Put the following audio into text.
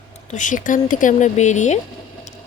তো সেখান থেকে আমরা বেরিয়ে।